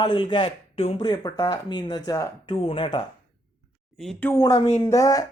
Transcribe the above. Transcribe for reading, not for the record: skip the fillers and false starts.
ആളുകൾക്ക് ഏറ്റവും പ്രിയപ്പെട്ട മീൻ എന്ന് വെച്ചാൽ ടൂണേട്ടാ. ഈ ടൂണ മീനിന്റെ